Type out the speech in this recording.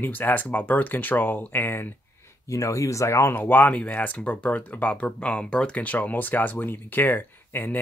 He was asking about birth control, and you know, he was like, I don't know why I'm even asking about birth control. Most guys wouldn't even care. And